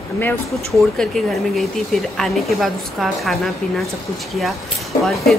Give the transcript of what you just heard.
मैं उसको छोड़ करके घर में गई थी, फिर आने के बाद उसका खाना पीना सब कुछ किया और फिर।